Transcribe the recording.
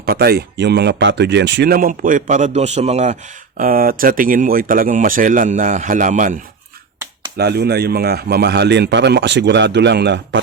Patay yung mga pathogens. Yun naman po ay para doon sa mga sa tingin mo ay talagang maselan na halaman. Lalo na yung mga mamahalin, para makasigurado lang na